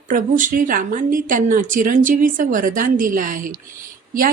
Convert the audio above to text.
प्रभू श्रीरामांनी त्यांना चिरंजीवीचं वरदान दिलं आहे. या.